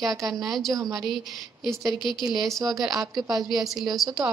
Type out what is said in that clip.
क्या करना है, जो हमारी इस तरीके की लेस हो, अगर आपके पास भी ऐसी लेस हो तो।